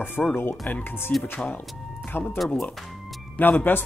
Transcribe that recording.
Fertile and conceive a child? Comment there below. Now, the best